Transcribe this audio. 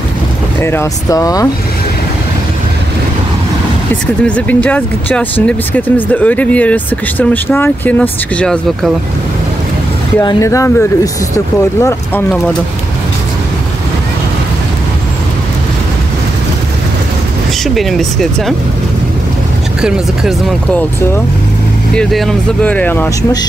Eras'ta. Bisikletimize bineceğiz, gideceğiz şimdi. Bisikletimizi de öyle bir yere sıkıştırmışlar ki nasıl çıkacağız bakalım. Yani neden böyle üst üste koydular anlamadım. Şu benim bisikletim. Şu kırmızı kızımın koltuğu. Bir de yanımızda böyle yanaşmış.